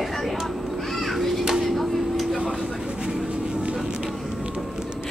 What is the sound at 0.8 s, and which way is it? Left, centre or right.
Children playing, centre.